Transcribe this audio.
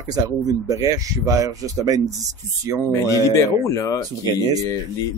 Que ça rouvre une brèche vers justement une discussion. Mais les libéraux, là, souverainiste.